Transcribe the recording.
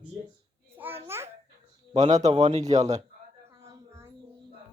Sana? Bana da vanilyalı. Tamam anne.